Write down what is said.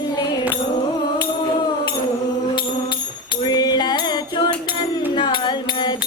ഉള്ള ചോർ തന്നാൽ മതി.